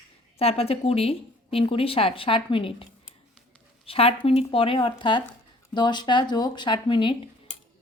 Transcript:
4 5 20, 3 20 60, 60 minute. 60 minute পরে অর্থাৎ 10টা যোগ 60 মিনিট।